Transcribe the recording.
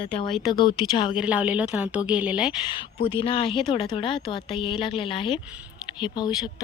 तेव्हा इथं गवती चहा वगैरे लावलेला होता ना, तो गेलेला आहे. पुदिना आहे थोडा थोडा, तो आता यायला लागलेला आहे. हे पाहू शकता.